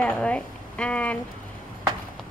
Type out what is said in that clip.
And.